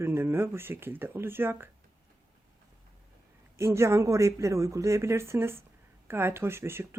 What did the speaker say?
Görünümü bu şekilde olacak. İnce angora ipleri uygulayabilirsiniz. Gayet hoş ve şık.